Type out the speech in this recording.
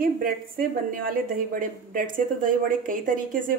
Bread से बनने वाले दही बड़े। ब्रेड से तो दही बड़े कई तरीके से।